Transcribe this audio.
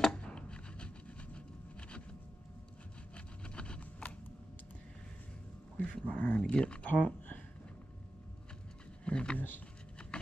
Wait for my iron to get hot. There it is.